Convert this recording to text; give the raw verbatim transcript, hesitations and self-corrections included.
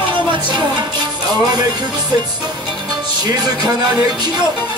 の街がざわめく季節、静かな熱気が。